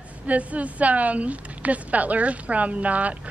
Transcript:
This is Miss Butler from Not